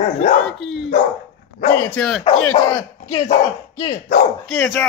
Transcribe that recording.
Sparky. Get it, Taylor. Get it, Taylor. Get it, Taylor. Get it. Get it, Taylor.